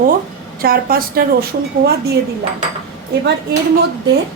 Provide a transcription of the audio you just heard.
4-5টা রসুন কোয়া দিয়ে দিলাম। এবার এর মধ্যে